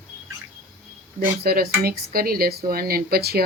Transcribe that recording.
એકદમ સરસ મિક્સ કરી લેશું અને પછી.